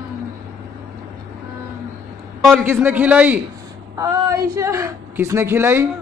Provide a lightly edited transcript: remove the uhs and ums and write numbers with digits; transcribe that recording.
किसने खिलाई? आयशा। किसने खिलाई?